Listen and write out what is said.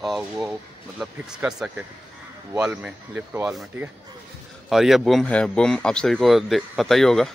वो मतलब फिक्स कर सके वॉल में, लिफ्ट वॉल में, ठीक है। और ये बूम है, बूम आप सभी को पता ही होगा।